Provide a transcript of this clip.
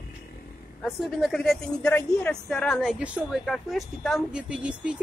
Особенно, когда это недорогие рестораны, а дешевые кафешки, там, где ты действительно